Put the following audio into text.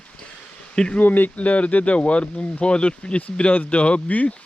Hidromeklerde de var. Bu fazot fidesi biraz daha büyük.